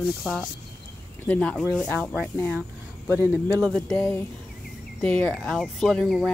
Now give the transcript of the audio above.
O'clock. They're not really out right now, but in the middle of the day, they are out fluttering around.